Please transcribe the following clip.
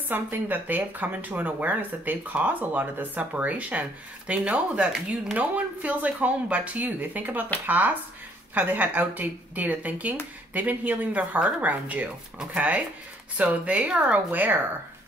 Something that they have come into an awareness that they've caused a lot of this separation. They know that no one feels like home but to you. They think about the past, how they had outdated thinking. They've been healing their heart around you, okay? So they are aware.